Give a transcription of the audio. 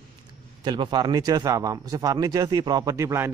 ചിലപ്പോൾ ഫർണിച്ചേഴ്സ് ആവാം. പക്ഷേ ഫർണിച്ചേഴ്സ് ഈ പ്രോപ്പർട്ടി പ്ലാന്റ്.